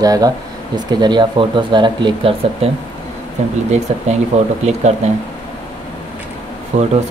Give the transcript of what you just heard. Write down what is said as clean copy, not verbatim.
जाएगा, जिसके ज़रिए आप फ़ोटोज़ वगैरह क्लिक कर सकते हैं। सिंपली देख सकते हैं कि फ़ोटो क्लिक करते हैं, फ़ोटोज़।